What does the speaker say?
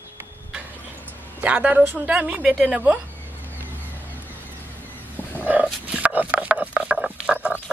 আদা রসুনটা আমি বেটে নেব।